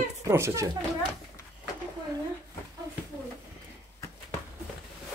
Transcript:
Proszę cię. Na górę. Spokojnie. O fuj.